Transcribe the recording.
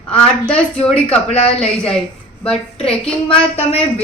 8-10 જોડી કપડાં લઈ જાય, બટ ટ્રેકિંગમાં તમે.